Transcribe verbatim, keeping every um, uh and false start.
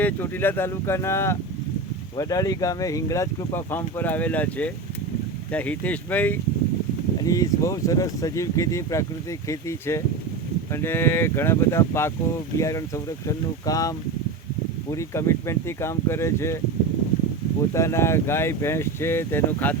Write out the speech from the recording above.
ચોટીલા તાલુકાના વડાળી ગામે હિંગળાજ કૃપા ફાર્મ પર આવેલા છે. ત્યાં હિતેશભાઈ અને બહુ સરસ સજીવ ખેતી, પ્રાકૃતિક ખેતી છે અને ઘણા બધા પાકો, બિયારણ સંરક્ષણનું કામ પૂરી કમિટમેન્ટથી કામ કરે છે. પોતાના ગાય ભેંસ છે તેનું ખાતર.